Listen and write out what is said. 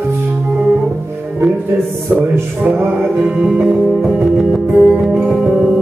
Wird es euch fragen.